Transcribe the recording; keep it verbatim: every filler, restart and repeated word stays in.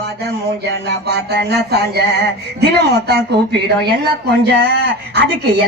மூஞ்ச நான் பார்த்தேன்னா சாஞ்ச, தினமும் தான் கூப்பிடும் என்ன கொஞ்ச அதுக்கு.